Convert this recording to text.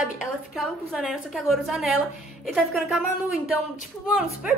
Ela ficava com o Zanella, só que agora o Zanella, ele tá ficando com a Manu. Então, tipo, mano, super